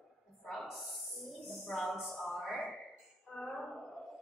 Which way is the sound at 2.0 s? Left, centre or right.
Centre.